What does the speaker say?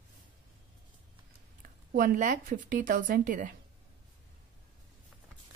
1,50,000 ಇದೆ.